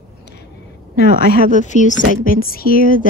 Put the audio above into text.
Now I have a few segments here.